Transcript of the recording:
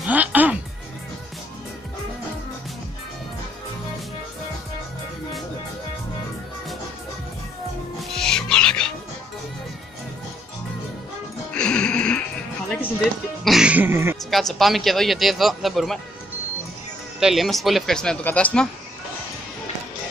Μαλάκα. Μαλάκα συνδέθηκε. Κάτσε, πάμε και εδώ γιατί εδώ δεν μπορούμε. Τέλεια, είμαστε πολύ ευχαριστημένοι από το κατάστημα.